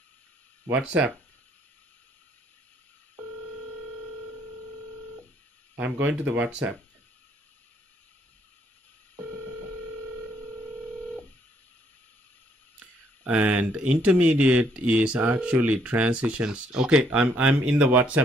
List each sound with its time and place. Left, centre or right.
0.7 s speech: right
5.9 s speech: right
13.2 s speech: right